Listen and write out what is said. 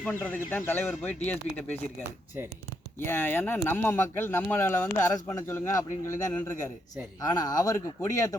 பண்ணுறதுக்கு தான் தலைவர் போய் டிஎஸ்பி கிட்ட பேசியிருக்காரு. சரி. ஏன்னா நம்ம மக்கள் நம்மளை வந்து அரெஸ்ட் பண்ண சொல்லுங்க அப்படின்னு சொல்லி தான் நின்றுருக்காரு. சரி. ஆனால் அவருக்கு கொடியேற்ற.